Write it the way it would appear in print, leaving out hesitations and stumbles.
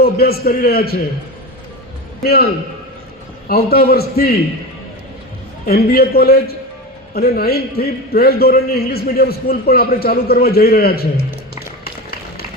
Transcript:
અભ્યાસ કરી રહ્યા છે. દરમિયાન આવતા વર્ષથી એમબીએ કોલેજ અને 9થી 12 ધોરણની English medium school પણ આપણે ચાલુ કરવા જઈ રહ્યા છે.